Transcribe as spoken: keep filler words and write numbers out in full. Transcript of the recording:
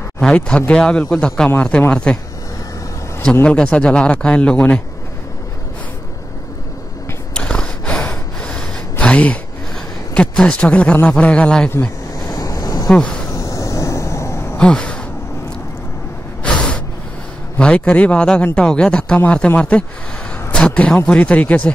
भाई थक गया बिल्कुल धक्का मारते मारते। जंगल कैसा जला रखा है इन लोगों ने। भाई कितना स्ट्रगल करना पड़ेगा लाइफ में। उफ, उफ। भाई करीब आधा घंटा हो गया धक्का मारते मारते, थक गया हूँ पूरी तरीके से।